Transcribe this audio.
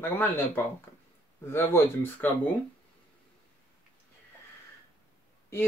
Нормальная палка. Заводим скобу. И